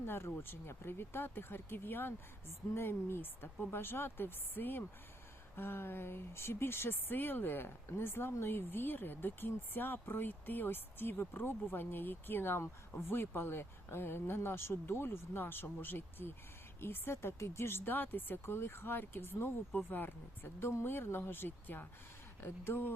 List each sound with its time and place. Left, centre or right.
0.0 s speech: left